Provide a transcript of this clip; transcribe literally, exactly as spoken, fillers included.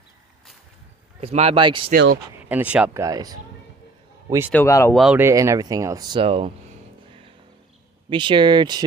'Cause my bike's still in the shop, guys. We still gotta weld it and everything else, so be sure to.